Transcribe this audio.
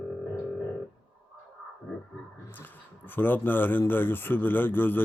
Fırat Nehri'ndeki su bile gözle.